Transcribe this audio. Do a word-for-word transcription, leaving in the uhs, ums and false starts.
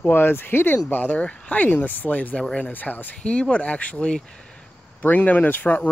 was he didn't bother hiding the slaves that were in his house. He would actually bring them in his front room.